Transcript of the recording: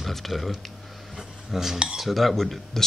left over. So that would, the